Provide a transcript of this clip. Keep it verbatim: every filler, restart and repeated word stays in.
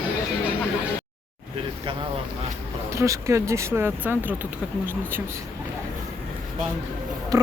Перед каналом направо. Трошки відійшли від центру, тут хоч можна чимось. Пан.